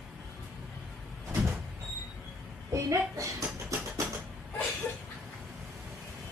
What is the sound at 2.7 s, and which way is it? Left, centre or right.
Speech, right.